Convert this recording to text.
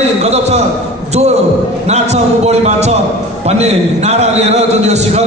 गजब छ, जो नाच्छ ऊ बढी बाँच्छ भन्ने नारा लिएर जुन यो शिखर।